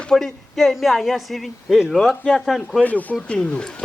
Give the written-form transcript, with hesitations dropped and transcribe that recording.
પડી કે અમે અહીંયા સીવી? એ લોકેશન ખોલ્યું કુટીનું.